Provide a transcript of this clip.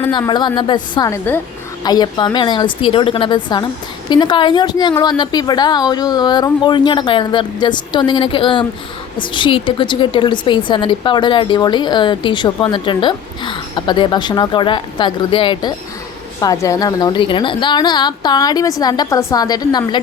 നമ്മൾ വന്ന ബസ്സാണിത്. അയ്യപ്പമ്മയാണ് ഞങ്ങൾ സ്ഥിരം എടുക്കുന്ന ബസ്സാണ്. പിന്നെ കഴിഞ്ഞ വർഷം ഞങ്ങൾ വന്നപ്പോൾ ഇവിടെ ഒരു വെറും ഒഴിഞ്ഞു കിടക്കായിരുന്നു. വെറും ജസ്റ്റ് ഒന്നിങ്ങനെ ഷീറ്റൊക്കെ വെച്ച് കെട്ടിയിട്ടുള്ളൊരു സ്പേസ് ആയിരുന്നു. ഇപ്പോൾ അവിടെ ഒരു അടിപൊളി ടീ ഷോപ്പ് വന്നിട്ടുണ്ട്. അപ്പോൾ അതേ ഭക്ഷണമൊക്കെ അവിടെ തകൃതിയായിട്ട് പാചകം നടന്നുകൊണ്ടിരിക്കുകയാണ്. ഇതാണ് ആ താടി വെച്ചതാണ്ട് പ്രസാദമായിട്ട് നമ്മളെ.